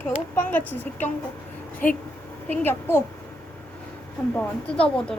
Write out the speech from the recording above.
이렇게 호빵같이 생겼고 한번 뜯어보도록.